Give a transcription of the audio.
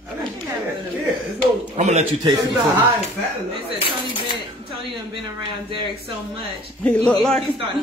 Yeah, there's no. I'm gonna let you taste it. It's not high in fat enough. They said Tony done been around Derek so much. He looked like he started.